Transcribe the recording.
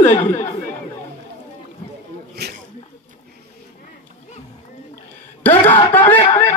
लेगी। देखो पब्लिक।